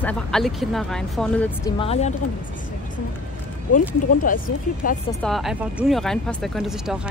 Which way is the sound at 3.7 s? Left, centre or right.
Left.